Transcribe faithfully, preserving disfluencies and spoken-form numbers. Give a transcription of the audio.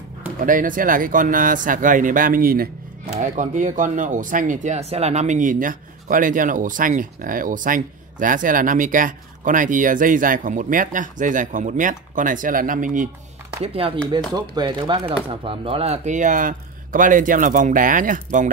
Còn đây nó sẽ là cái con sạc gầy này ba mươi nghìn này. Đấy, còn cái con ổ xanh này thì sẽ là năm mươi nghìn nhá. Quay lên cho em là ổ xanh này. Đấy, ổ xanh giá sẽ là năm mươi k. Con này thì dây dài khoảng một mét nhá, dây dài khoảng một mét. Con này sẽ là năm mươi nghìn. Tiếp theo thì bên shop về cho các bác cái dòng sản phẩm đó là cái, các bác lên cho em là vòng đá nhá, vòng.